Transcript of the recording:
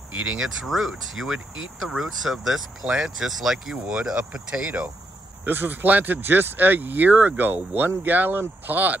Eating its roots. You would eat the roots of this plant just like you would a potato. This was planted just a year ago, 1 gallon pot.